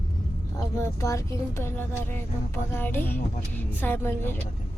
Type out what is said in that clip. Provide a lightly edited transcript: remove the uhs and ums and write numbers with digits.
अब पार्किंग पे लगा रहे पप्पा गाड़ी, साई मंदिर.